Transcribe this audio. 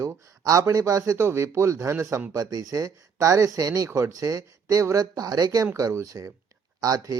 આપણી પાસે તો વિપુલ ધન સંપત્તિ છે, તારે શેની ખોટ છે? તે વ્રત તારે કેમ કરવું છે? આથી